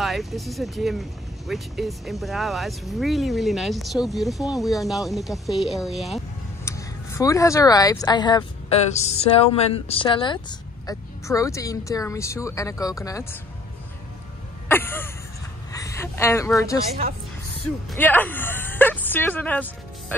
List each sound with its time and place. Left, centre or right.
0.0 s speech: centre
14.7 s a sound: centre
15.7 s a woman's voice: centre
17.8 s speech: centre